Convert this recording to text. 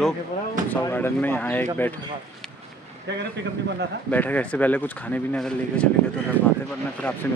लोग सौ गार्डन में यहाँ एक बैठक है, इससे पहले कुछ खाने पीने अगर लेके चले गए तो अलग बात है, वरना फिर आपसे।